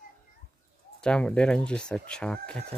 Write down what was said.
Cha mus deb los yeej tsis xav tshav kiag thiab.